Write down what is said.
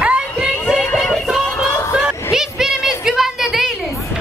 Erkek şiddeti son bulsun. Hiçbirimiz güvende değiliz.